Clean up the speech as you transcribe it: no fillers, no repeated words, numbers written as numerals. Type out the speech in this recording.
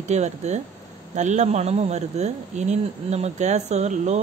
வருது, நல்ல மணமும் வருது. இனி நம்ம கேஸை லோ